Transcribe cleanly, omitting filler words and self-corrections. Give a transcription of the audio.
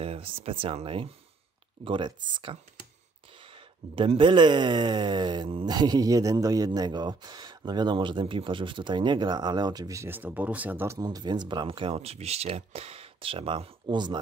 Specjalnej. Gorecka. Dembele 1-1. No wiadomo, że ten piłkarz już tutaj nie gra, ale oczywiście jest to Borussia Dortmund, więc bramkę oczywiście trzeba uznać.